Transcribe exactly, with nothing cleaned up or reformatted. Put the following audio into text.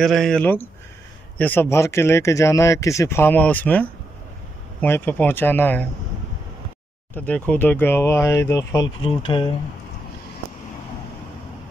रहे हैं ये लोग, ये सब भर के लेके जाना है किसी फार्म हाउस में, वहीं पे पहुंचाना है। तो देखो उधर गावा है, इधर फल फ्रूट है।